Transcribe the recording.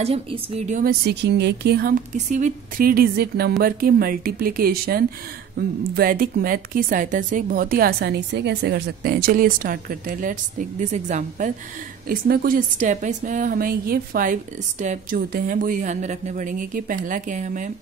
आज हम इस वीडियो में सीखेंगे कि हम किसी भी 3 डिजिट नंबर की मल्टीप्लिकेशन वैदिक मैथ की सहायता से बहुत ही आसानी से कैसे कर सकते हैं। चलिए स्टार्ट करते हैं। Let's take this example. इसमें कुछ स्टेप है, इसमें हमें ये 5 स्टेप जो होते हैं वो ध्यान में रखने पड़ेंगे कि पहला क्या है, हमें।